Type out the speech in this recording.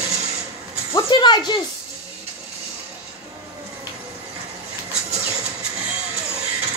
What did I just...